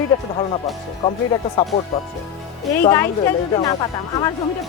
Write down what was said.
একটা ধারণা পাচ্ছে, কমপ্লিট একটা সাপোর্ট পাচ্ছে। এই গাইডটা যদি না পাতাম আমার জমিটা।